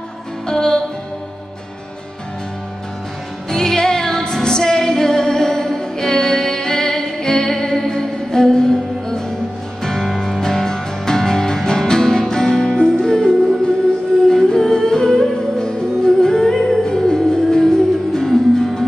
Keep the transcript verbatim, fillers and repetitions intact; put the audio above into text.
Oh, the entertainer, yeah, yeah. Oh. Ooh.